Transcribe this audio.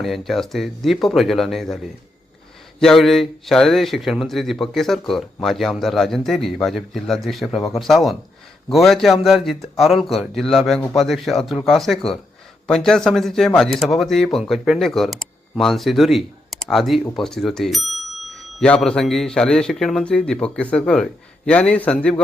यांच्या हस्ते दीपप्रज्वलनाने झाले. यावेळी शालेय शिक्षण मंत्री दीपक केसरकर, माजी आमदार राजन तेली, भाजप जिल्हाध्यक्ष प्रभाकर सावंत, गोव्याचे आमदार जीत आरोलकर, जिल्हा बँक उपाध्यक्ष अतुल काळसेकर, पंचायत समितीचे माजी सभापती पंकज पेडणेकर, मानसी धुरी आदी उपस्थित होते. या प्रसंगी शालेय शिक्षण मंत्री दीपक केसरकर यांनी संदीप.